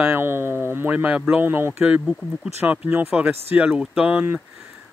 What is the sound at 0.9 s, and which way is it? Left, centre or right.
Speech, right.